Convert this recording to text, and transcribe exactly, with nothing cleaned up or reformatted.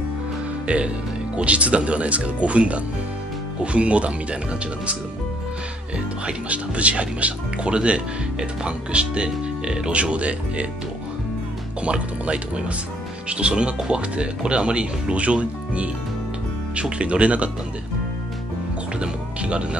えー、後日談ではないですけど、ごふん談、ごふんご談みたいな感じなんですけども、えーと、入りました。無事入りました。これで、えーと、パンクして、えー、路上で、えーと、困ることもないと思います。ちょっとそれが怖くて、これあまり路上に長距離乗れなかったんで、これでも気軽な。